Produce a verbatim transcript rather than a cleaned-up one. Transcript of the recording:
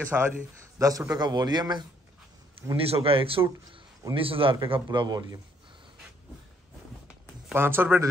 साथ जी दस सूटों का वॉल्यूम है, उन्नीस सौ का एक सूट, उन्नीस हज़ार रुपये का पूरा वॉल्यूम, पाँच सौ रुपये।